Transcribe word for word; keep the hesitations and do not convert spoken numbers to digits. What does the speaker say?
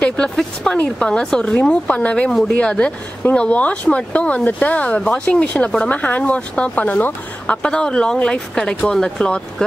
டைப்ல ஃபிக்ஸ் பண்ணியிருப்பாங்க. So remove பண்ணவே முடியாது. நீங்கள் வாஷ் மட்டும் வந்துட்டு வாஷிங் மிஷினில் போடாமல் ஹேண்ட் வாஷ் தான் பண்ணணும். அப்போ தான் ஒரு லாங் லைஃப் கிடைக்கும் அந்த கிளாத்க்கு.